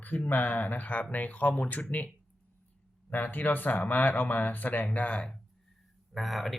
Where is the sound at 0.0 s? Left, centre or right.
Left.